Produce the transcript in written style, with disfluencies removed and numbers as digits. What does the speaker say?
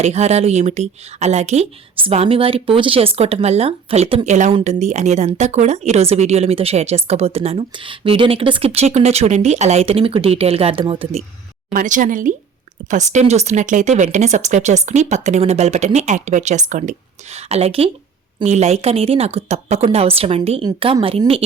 పరిహారాలు ఏమిటి, అలాగే స్వామివారి పూజ చేసుకోవటం వల్ల ఫలితం ఎలా ఉంటుంది అనేదంతా కూడా ఈరోజు వీడియోలో మీతో షేర్ చేసుకోబోతున్నాను. వీడియోని ఎక్కడ స్కిప్ చేయకుండా చూడండి, అలా అయితేనే మీకు డీటెయిల్గా అర్థమవుతుంది. మన ఛానల్ని ఫస్ట్ టైం చూస్తున్నట్లయితే వెంటనే సబ్స్క్రైబ్ చేసుకుని పక్కనే ఉన్న బెల్ బటన్ని యాక్టివేట్ చేసుకోండి. అలాగే మీ లైక్ అనేది నాకు తప్పకుండా అవసరం అండి. ఇంకా మరిన్ని